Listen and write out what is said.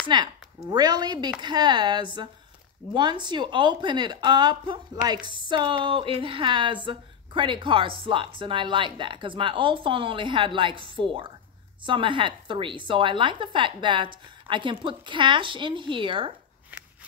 Snap. Really? Because once you open it up like so, it has credit card slots, and I like that because my old phone only had like 4. Some I had 3. So I like the fact that I can put cash in here.